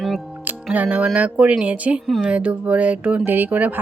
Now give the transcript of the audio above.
রান্নাবান্না করে নিয়েছি। দুপুরে একটু দেরি করে।